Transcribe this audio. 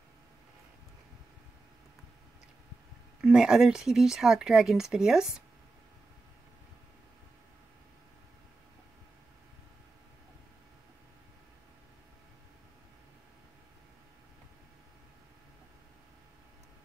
My other TV Talk Dragons videos.